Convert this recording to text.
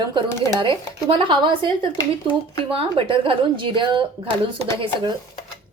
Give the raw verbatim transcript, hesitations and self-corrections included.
करून घेणार आहे. तुम्हाला हवा असेल तर तुम्ही तूप किंवा बटर घालून, जिरं घालून सुद्धा हे सगळं.